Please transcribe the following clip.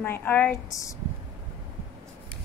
My art.